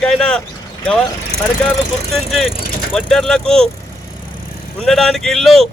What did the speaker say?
అయినా సర్కారులు గుర్తించి వడ్డెర్లకు ఉండడానికి ఇల్లు.